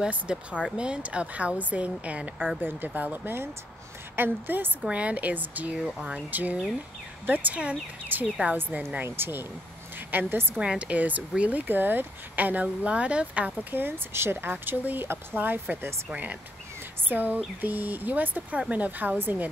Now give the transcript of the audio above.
U.S. Department of Housing and Urban Development. And this grant is due on June the 10th, 2019. And this grant is really good, and a lot of applicants should actually apply for this grant. So the U.S. Department of Housing and